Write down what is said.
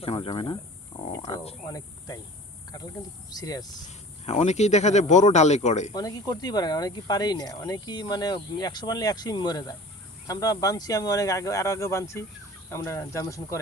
কেন যাবে না? ও আচ্ছা। অনেকটাই কাঁঠাল কিন্তু খুব সিরিয়াস। হ্যাঁ, অনেকেই দেখা যায় বড় ডালে করে। অনেকেই করতেই পারে না, অনেকেই পারেই না, অনেকেই মানে 100 বানলে 100ই মরে যায়। আমরা বানছি, আমি অনেক আগে, আরও আগে বানছি, আমরা জার্মিনেশন করে।